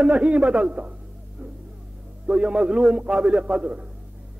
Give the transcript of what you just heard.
नहीं बदलता। तो ये मजलूम काबिल कद्र है।